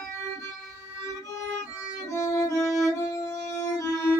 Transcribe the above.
(no speech)